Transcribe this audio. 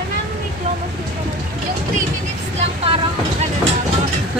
Yung 3 minutes lang parang ano na, mga.